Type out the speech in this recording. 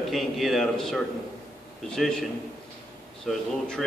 Can't get out of a certain position, so there's a little trick.